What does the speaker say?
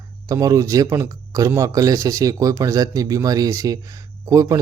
તમારું જે પણ ઘરમાં કલેશ હશે, કોઈ પણ જાતની બીમારી હશે, કોઈ પણ.